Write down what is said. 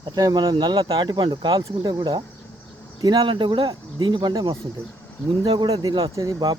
అట్లనే మన నల్ల తాటిపండు కాల్చుకుంటే కూడా తినాలంటే కూడా దీని పండే మస్తు ఉంటుంది. ముందే కూడా దీనిలో వచ్చేది బాగా.